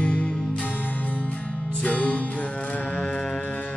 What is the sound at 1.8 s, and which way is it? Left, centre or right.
Music, left.